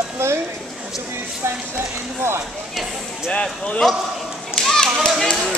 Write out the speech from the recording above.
Blue, W. Spencer in the white. Yes, well done.